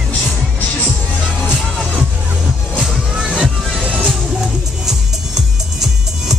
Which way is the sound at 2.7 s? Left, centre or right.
Centre.